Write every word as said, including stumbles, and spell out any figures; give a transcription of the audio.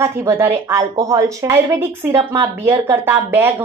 થી વધારે આલ્કોહોલ છે. આયુર્વેદિક સિરપમાં બિયર કરતા બે.